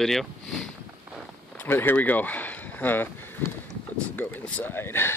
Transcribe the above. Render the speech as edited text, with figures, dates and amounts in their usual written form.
Video. But here we go. Let's go inside.